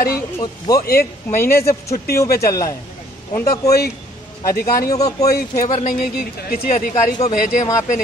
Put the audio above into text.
वो एक महीने से छुट्टियों पे चल रहा है, उनका कोई अधिकारियों का कोई फेवर नहीं है कि किसी अधिकारी को भेजे वहाँ पे।